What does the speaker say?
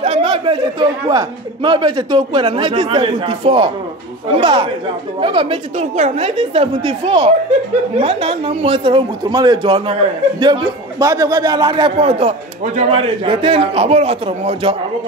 Ma bụ echeta okwu a, ma bụ echeta okwu a na 1974. Mba, ebe m echeta okwu a na 1974, mgbe nna nna m mụsara gwuturu mara eji ọnụ mgbe abịakwa bịa larịakwa ọdọ. Gete ọ bụrụ ọ tụrụ m ụjọ.